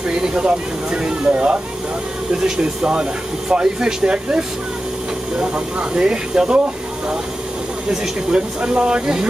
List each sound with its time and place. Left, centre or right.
0.2 s speech: right
7.9 s speech: centre